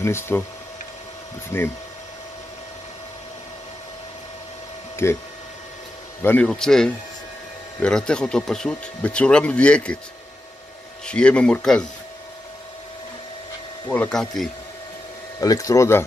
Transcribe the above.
נכניס אותו בפנים. כן. ואני רוצה לרתך אותו פשוט בצורה מדויקת, שיהיה ממורכז. פה לקחתי אלקטרודה.